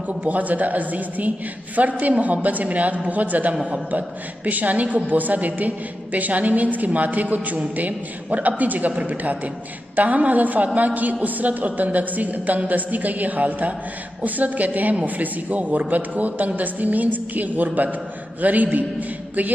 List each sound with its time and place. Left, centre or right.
0.3 s a woman's voice: right